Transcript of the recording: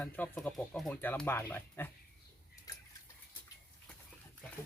ชอบสกปรกก็คงจะลำบากหน่อยนะ